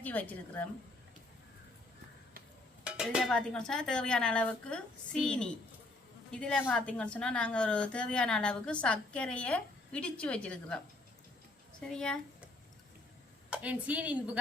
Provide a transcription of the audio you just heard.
வச்சிருக்கிறோம். இதில் பார்த்தீங்கன்னு சொன்னால் தேவையான அளவுக்கு சீனி. இதில் பார்த்தீங்கன்னு சொன்னால் நாங்கள் ஒரு தேவையான அளவுக்கு சர்க்கரையை இடித்து வச்சிருக்கிறோம். சரியா? என் சீனி.